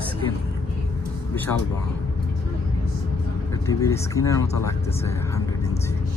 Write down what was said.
Screen বিশাল বড়, টিভির স্ক্রিনের মতো লাগতেছে, 100 ইঞ্চি।